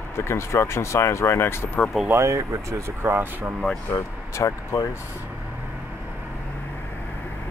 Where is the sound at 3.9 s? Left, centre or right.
Left.